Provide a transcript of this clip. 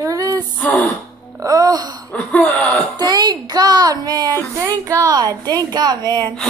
There it is. Oh, thank God, man. Thank God. Thank God, man.